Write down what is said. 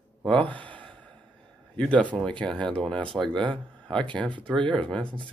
Well, you definitely can't handle an ass like that. I can for 3 years, man, since